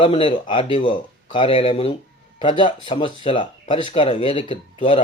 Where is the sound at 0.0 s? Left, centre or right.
Left.